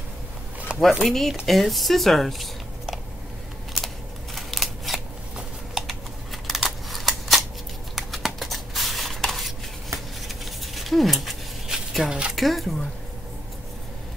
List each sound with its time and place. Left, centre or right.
0.7 s a sound: right
1.0 s speech: centre
3.7 s scissors: centre
5.8 s a sound: centre
12.1 s speech: centre
12.4 s speech: centre